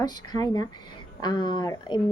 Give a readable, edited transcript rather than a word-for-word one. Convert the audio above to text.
খায় না। আর এমনি।